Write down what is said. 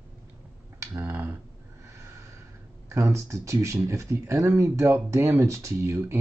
Constitution. If the enemy dealt damage to you